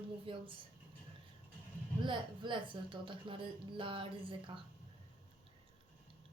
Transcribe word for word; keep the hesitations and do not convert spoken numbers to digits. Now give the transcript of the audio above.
Mówiąc. Wle, wlecę to tak na ry- dla ryzyka.